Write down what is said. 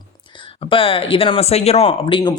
அப்போ இதை நம்ம செய்கிறோம் அப்படிங்கும்.